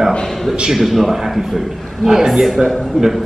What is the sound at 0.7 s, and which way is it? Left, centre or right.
Speech, centre.